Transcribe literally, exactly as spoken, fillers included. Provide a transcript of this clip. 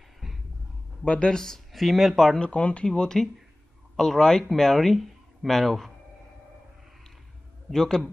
Badr's female partner कौन थी? वो थी अल्राइक मैरी मैनोव, जो कि।